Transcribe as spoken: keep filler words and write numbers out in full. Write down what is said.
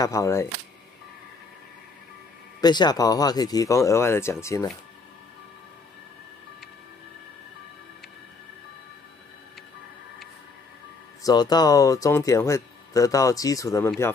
跑了欸。被吓跑的话，可以提供额外的奖金啊。走到终点会得到基础的门票。